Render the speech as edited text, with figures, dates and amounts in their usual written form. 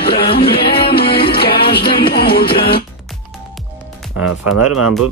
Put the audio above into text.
Проблемы каждым утром. Fonar mana bu.